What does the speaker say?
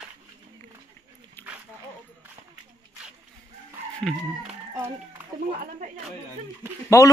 Maulu.